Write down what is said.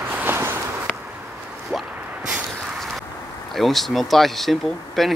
Wow. Nou, jongens, de montage is simpel.